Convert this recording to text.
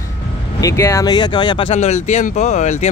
Y que a medida que vaya pasando el tiempo